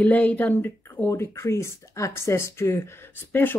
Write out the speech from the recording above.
Delayed and or decreased access to special